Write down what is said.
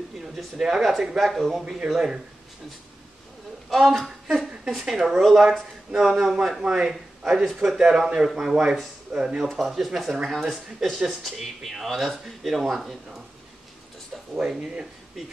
You know, just today. I gotta take it back though. It won't be here later. This ain't a Rolex. No, I just put that on there with my wife's nail polish. Just messing around. It's just cheap, you know. That's, you don't want, you know, put the stuff away. You know, be